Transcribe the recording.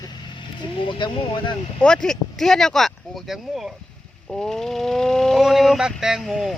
สิปลูกบักแตงโมว่าท่าน โอ้ที่เฮ็ดหยังก่อน ปลูกบักแตงโม โอ้ โอ้นี่มันบักแตงโม